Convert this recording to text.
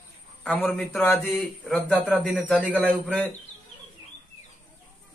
ଆମର ମିତ୍ର ଆଜି ରଥଯାତ୍ରା ଦିନେ ଚାଲିଗଲା ଉପରେ।